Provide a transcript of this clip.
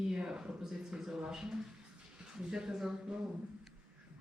Є пропозиції, зауваження? Взяти за основу.